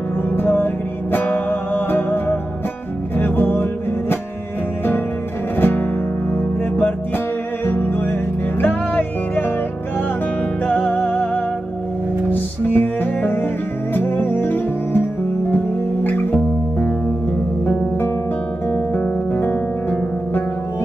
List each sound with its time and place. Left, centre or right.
0.4 s music: left
5.6 s music: left
7.6 s music: left
10.7 s music: left